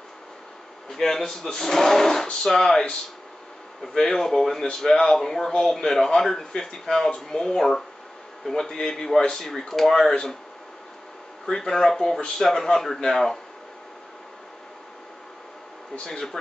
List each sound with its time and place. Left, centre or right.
0.8 s speech: centre
3.8 s speech: centre
11.4 s speech: centre
16.0 s speech: centre